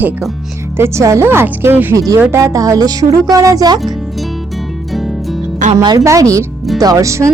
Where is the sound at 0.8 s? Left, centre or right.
Right.